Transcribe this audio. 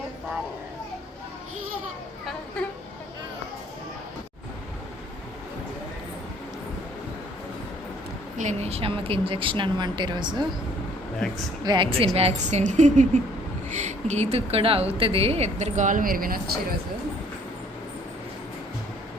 లెనీష్ అమ్మకి ఇంజెక్షన్ అనమాట ఈరోజు. వ్యాక్సిన్. గీతుకు కూడా అవుతుంది. ఇద్దరు గోలు మీరు వినొచ్చు ఈరోజు.